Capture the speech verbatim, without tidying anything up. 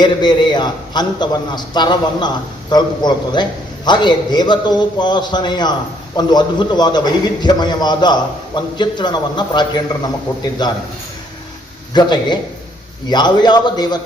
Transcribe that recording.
ಬೇರೆ ಬೇರೆಯ ಹಂತವನ್ನು, ಸ್ತರವನ್ನು ತಲುಪಿಕೊಳ್ಳುತ್ತದೆ. ಹಾಗೆ ದೇವತೋಪಾಸನೆಯ ಒಂದು ಅದ್ಭುತವಾದ ವೈವಿಧ್ಯಮಯವಾದ ಒಂದು ಚಿತ್ರಣವನ್ನು ಪ್ರಾಚೀನರು ನಮಗೆ ಕೊಟ್ಟಿದ್ದಾರೆ. ಜೊತೆಗೆ ಯಾವ ಯಾವ ದೇವತೆ.